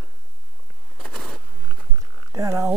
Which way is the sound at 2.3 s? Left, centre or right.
Right.